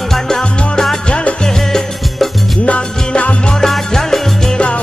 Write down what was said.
कंगना मोरा झलके, नगीना मोरा झलकेला।